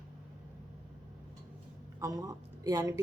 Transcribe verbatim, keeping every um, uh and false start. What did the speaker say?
Amma yəni.